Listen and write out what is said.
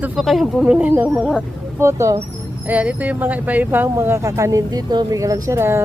Dito po kayo bumili ng mga photo. Ayan, ito yung mga iba-ibang mga kakanin dito. Mega love.